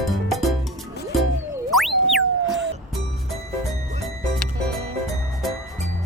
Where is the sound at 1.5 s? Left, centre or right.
Centre.